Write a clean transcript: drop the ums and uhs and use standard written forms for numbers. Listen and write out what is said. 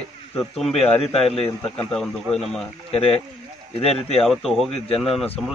ತುಂಬಿ ಹರಿತಾ ಇರಲಿ ಅಂತಕ್ಕಂಥ ಒಂದು ನಮ್ಮ ಕೆರೆ ಇದೇ ರೀತಿ ಯಾವತ್ತೂ ಹೋಗಿ ಜನರನ್ನು ಸಮೃದ್ಧಿ.